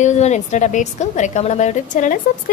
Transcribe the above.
Instant அப்டேட்ஸ்க்கு மறக்காம நம்ம YouTube சேனலை சப்ஸ்கிரைப்.